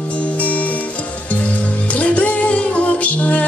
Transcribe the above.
Tyle było.